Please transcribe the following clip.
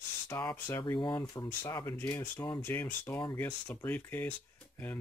Stops everyone from stopping James Storm. James Storm gets the briefcase and